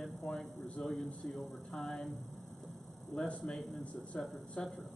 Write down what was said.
Standpoint, resiliency over time, less maintenance, et cetera, et cetera.